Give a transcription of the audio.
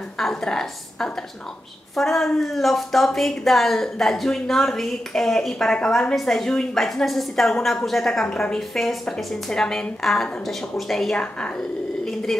Altres noms. Fora de l'off-topic del juny nòrdic, i per acabar el mes de juny vaig necessitar alguna coseta que em revifés, perquè sincerament, doncs això que us deia, l'Indri.